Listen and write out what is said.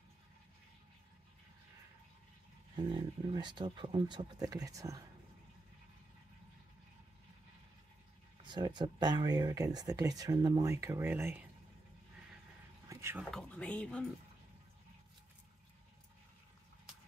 And then the rest I'll put on top of the glitter. So it's a barrier against the glitter and the mica, really. Make sure I've got them even.